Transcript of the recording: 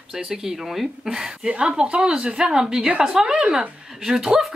Vous savez ceux qui l'ont eu. C'est important de se faire un big up à soi-même. Je trouve.